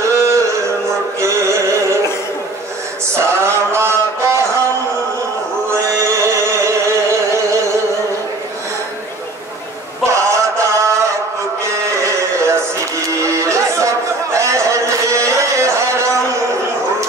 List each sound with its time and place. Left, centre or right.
0.0 s a sound: right
1.2 s music: right
3.2 s mantra: right
5.7 s music: right
10.0 s mantra: right
11.6 s a sound: right
13.1 s chatter: right